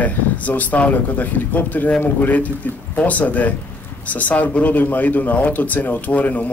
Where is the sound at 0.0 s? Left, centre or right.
Left.